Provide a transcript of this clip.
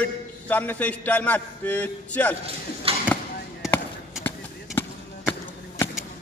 सामने से स्टाइल मारते चल।